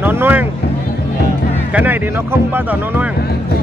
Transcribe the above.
Nó noang. Cái này thì nó không bao giờ nó noang.